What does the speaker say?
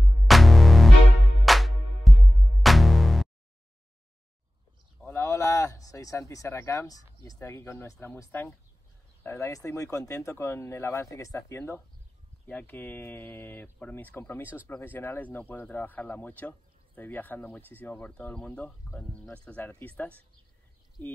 Hola, hola, soy Santi Serracamps y estoy aquí con nuestra Mustang. La verdad que estoy muy contento con el avance que está haciendo, ya que por mis compromisos profesionales no puedo trabajarla mucho. Estoy viajando muchísimo por todo el mundo con nuestros artistas.